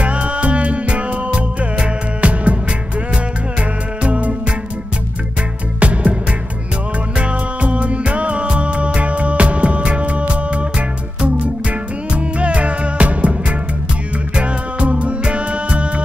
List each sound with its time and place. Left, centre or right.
0.0 s music: right
4.0 s music: right
5.8 s music: right
7.2 s music: right